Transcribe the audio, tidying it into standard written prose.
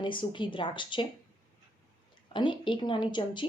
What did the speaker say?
અને સૂકી દ્રાક્ષ છે અને એક નાની ચમચી.